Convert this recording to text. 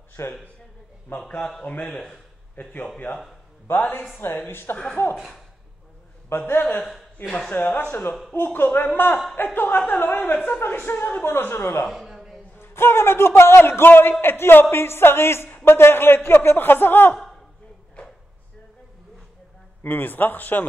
של מלכת או מלך אתיופיה, בא לישראל להשתחוות. בדרך עם השיירה שלו, הוא קורא מה? את תורת אלוהים, את ספר ישעיה ריבונו של עולם. חבר'ה, מדובר על גוי אתיופי סריס בדרך לאתיופיה בחזרה. ממזרח שמש.